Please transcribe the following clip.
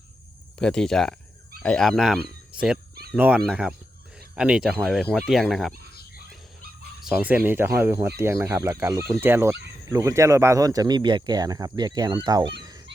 เพื่อที่จะไออาบน้ำเสร็จนอนนะครับ อันนี้จะห้อยไว้หัวเตียงนะครับ สองเส้นนี้จะห้อยไว้หัวเตียงนะครับ แล้วก็ลูกกุญแจรถลูกกุญแจรถบาวโทนจะมีเบี้ยแก้นะครับ เบี้ยแก้น้ำเต้า